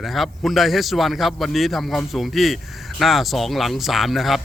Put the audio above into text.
นะครับ Hyundai H1 ครับ วันนี้ทำความสูงที่หน้า 2 หลัง 3 นะครับ